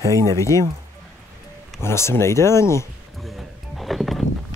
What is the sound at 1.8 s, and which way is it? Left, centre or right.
Speech, left.